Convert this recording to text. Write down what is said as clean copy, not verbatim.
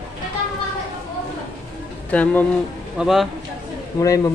Sudah mulai.